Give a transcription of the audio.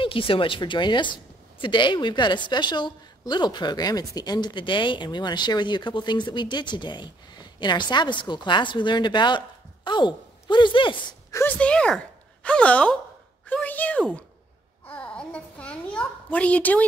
Thank you so much for joining us. Today we've got a special little program. It's the end of the day, and we want to share with you a couple things that we did today. In our Sabbath school class, we learned about, oh, what is this? Who's there? Hello? Who are you? Nathaniel. What are you doing?